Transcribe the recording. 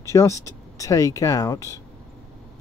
Just take out.